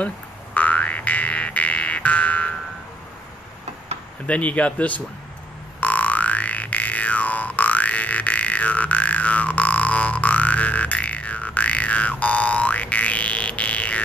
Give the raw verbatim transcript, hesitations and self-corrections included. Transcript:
And then you got this one.